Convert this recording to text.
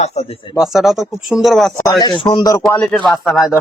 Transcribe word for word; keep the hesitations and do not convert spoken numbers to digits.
বাচ্চা দিছে। বাচ্চাটা তো খুব সুন্দর বাচ্চা হয়েছে। অনেক সুন্দর কোয়ালিটির বাচ্চা ভাই।